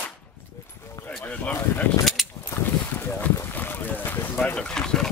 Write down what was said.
Okay, good. Load your next string. Yeah. 5 up 2 7.